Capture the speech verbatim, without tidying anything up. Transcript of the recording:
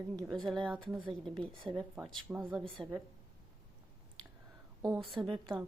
Dediğim gibi özel hayatınızla ilgili bir sebep var. Çıkmazda bir sebep. O sebepten